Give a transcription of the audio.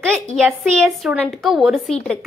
SCA ஸ்டூடெண்ட்டுக்கு ஒரு seat இருக்கு.